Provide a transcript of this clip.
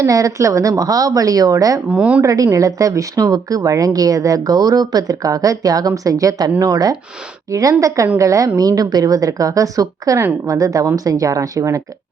நேரத்தில் வந்து மகாபலியோட 3 அடி நிலத்தை விஷ்ணுவுக்கு வழங்கியதை கௌரவத்திற்காக தியாகம் செஞ்ச தன்னோட இழந்த கண்களை மீண்டும் பெறுவதற்காக சுக்கிரன் வந்து தவம் செஞ்சாராம் சிவனுக்கு.